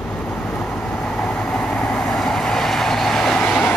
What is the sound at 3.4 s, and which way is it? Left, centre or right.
Vehicle, left.